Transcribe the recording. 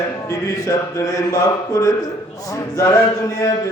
বিবি সাহেবদের মাফ করে দে। যারা দুনিয়া।